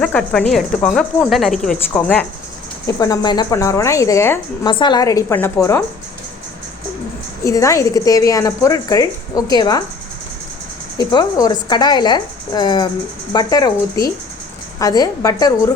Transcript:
Cut பண்ணி எடுத்துக்கோங்க. பூண்டை நறுக்கி வச்சுக்கோங்க. இப்போ நம்ம என்ன பண்ண போகிறோம்னா, இதை மசாலா ரெடி பண்ண போகிறோம். இதுதான் இதுக்கு தேவையான பொருட்கள். ஓகேவா? இப்போது ஒரு கடாயில் பட்டரை ஊற்றி அது பட்டர்.